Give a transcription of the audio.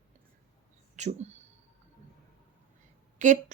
જો.